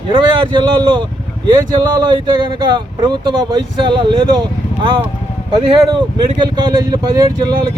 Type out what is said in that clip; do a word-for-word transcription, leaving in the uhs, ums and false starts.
ఇరవై ఆరు జిల్లాల్లో ఏ జిల్లాలో అయితే కనుక ప్రభుత్వ వైద్యశాల లేదో ఆ పదిహేడు మెడికల్ కాలేజీలు పదిహేడు జిల్లాలకి.